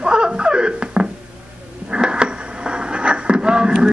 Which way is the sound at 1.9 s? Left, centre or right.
Right.